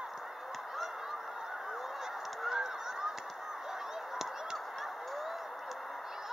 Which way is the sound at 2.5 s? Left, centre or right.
Right.